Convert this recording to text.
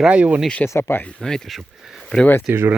Краю вони ще сапають, знаєте, щоб привезти журналістів.